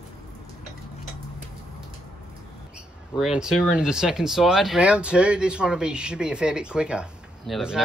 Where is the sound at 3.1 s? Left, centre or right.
Centre.